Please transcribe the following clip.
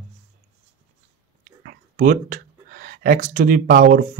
Put x to the power